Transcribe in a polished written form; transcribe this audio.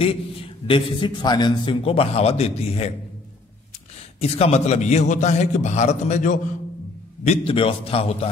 Deficit financing को बढ़ावा देती है। इसका मतलब यह होता है कि भारत में जो वित्त व्यवस्था होता।